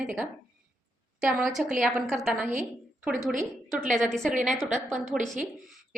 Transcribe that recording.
माहिती का? त्यामुळे चकली आपण करतानाही थोडी थोडी तुटल्या जाते, सगळी नाही तुटत पण थोडीशी.